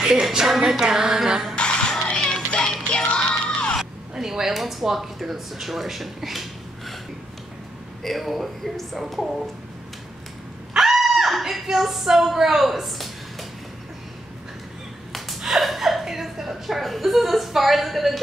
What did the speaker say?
Bitch, I'm Madonna. Who do you think you are? Anyway, let's walk you through the situation here. Ew, you're so cold. Ah! It feels so gross. I just got Charlie. This is as far as it's gonna go.